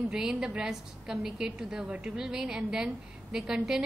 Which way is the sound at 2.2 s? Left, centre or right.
Centre.